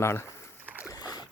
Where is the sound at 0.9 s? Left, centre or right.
Left.